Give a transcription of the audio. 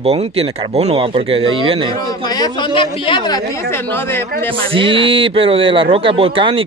Tiene carbono, ¿va? Porque de ahí viene. Pero vaya, son de piedra, dice, no de madera. Sí, pero de la roca volcánica.